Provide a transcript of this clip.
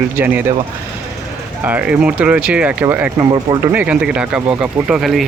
জানিয়ে দেবো। আর এই মুহূর্তে রয়েছে 1 নম্বর পল্টনে, এখান থেকে ঢাকা বগা পটুয়াখালী।